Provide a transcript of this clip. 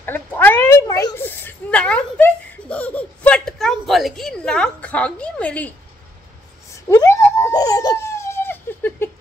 अरे भाई भाई, नाक पे पटका बलगी, नाक खागी मेरी।